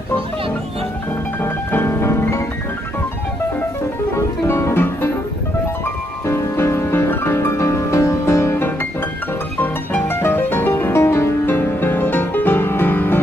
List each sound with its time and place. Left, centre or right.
1.4 s music: left
4.5 s music: left
6.2 s music: left
10.0 s music: left